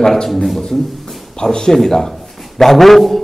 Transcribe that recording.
가르치고 있는 것은 바로 수행이다 라고.